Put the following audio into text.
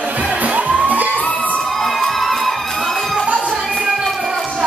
Есть! А мы продолжаем, все равно продолжаем.